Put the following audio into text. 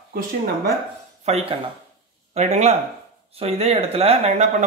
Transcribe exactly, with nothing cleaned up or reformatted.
Question number five கண்ணா, ரைட்டுங்களா? So இதே இடத்துல நான் என்ன பண்ண